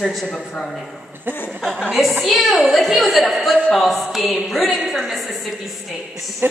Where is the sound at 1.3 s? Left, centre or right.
Right.